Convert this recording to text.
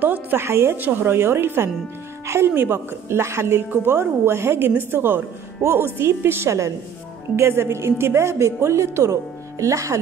في حياة شهريار الفن. حلمي بكر لحن للكبار وهاجم الصغار وأصيب بالشلل، جذب الانتباه بكل الطرق، لحن.